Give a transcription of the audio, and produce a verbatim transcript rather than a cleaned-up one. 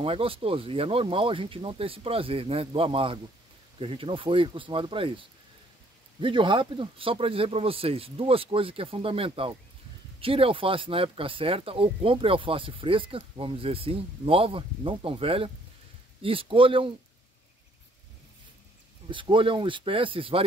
Não é gostoso. E é normal a gente não ter esse prazer, né, do amargo, porque a gente não foi acostumado para isso. Vídeo rápido, só para dizer para vocês duas coisas que é fundamental. Tire a alface na época certa ou compre alface fresca, vamos dizer assim, nova, não tão velha, e escolham, escolham espécies variadas.